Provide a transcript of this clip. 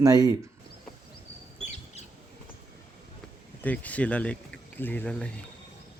नाही. इथे एक शिलालेख लिहिलेला आहे.